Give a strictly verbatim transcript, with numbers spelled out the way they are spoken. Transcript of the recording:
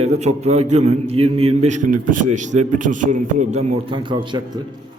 Yerde toprağa gömün. yirmi yirmi beş günlük bir süreçte bütün sorun problem ortadan kalkacaktır.